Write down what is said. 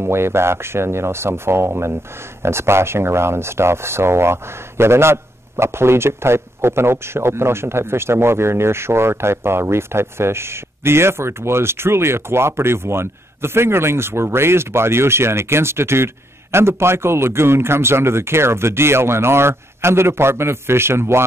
Wave action, you know, some foam and splashing around and stuff. So, yeah, they're not a pelagic type open ocean type fish. They're more of your near shore type reef type fish. The effort was truly a cooperative one. The fingerlings were raised by the Oceanic Institute, and the Paiko Lagoon comes under the care of the DLNR and the Department of Fish and Wildlife.